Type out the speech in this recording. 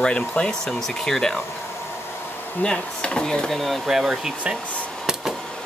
Right in place and secure down. Next, we are going to grab our heat sinks.